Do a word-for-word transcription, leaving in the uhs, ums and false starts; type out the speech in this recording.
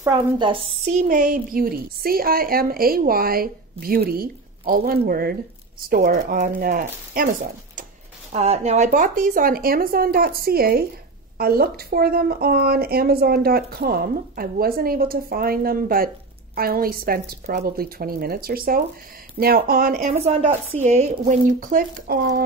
From the Cimay Beauty, C I M A Y Beauty, all one word, store on uh, Amazon. Uh, now I bought these on Amazon dot C A. I looked for them on Amazon dot com. I wasn't able to find them, but I only spent probably twenty minutes or so. Now on Amazon dot C A, when you click on